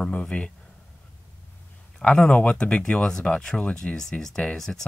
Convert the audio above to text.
Movie. I don't know what the big deal is about trilogies these days. It's